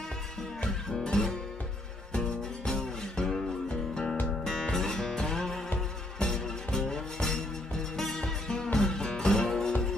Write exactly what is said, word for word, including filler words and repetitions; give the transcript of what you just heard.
(no speech)